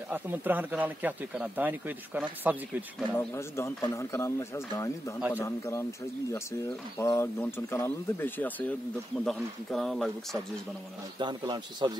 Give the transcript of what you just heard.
اَتھ یِمن 30 کنالن کیٛاہ تُہۍ کران؟ دانہِ کۭتِس چھِو کران تہٕ سبزی کۭتِس چھِو کران؟ لگ بگ حظ چھِ 10-15 کنالن چھِ حظ دانہِ، 10-15 کنالن چھُ اَسہِ یہِ ہسا یہِ باغ 2-4 کنالن، تہٕ بیٚیہِ چھِ یہِ ہسا یہِ 10 کنالن لگ بگ سبزی أسۍ بناوان حظ۔ 10 کنالن چھِ سبزی۔